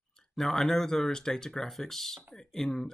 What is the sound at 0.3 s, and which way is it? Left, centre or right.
Speech, centre.